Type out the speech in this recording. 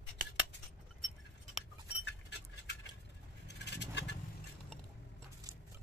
(no speech)